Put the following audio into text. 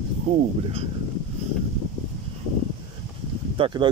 Фу, бля. Так,